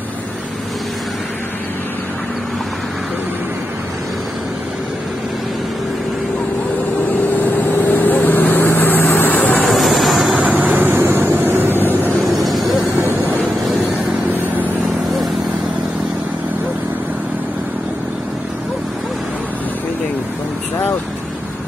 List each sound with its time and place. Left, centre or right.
7.3 s vehicle: left
9.9 s vehicle: centre
10.3 s vehicle: right
12.3 s vehicle: centre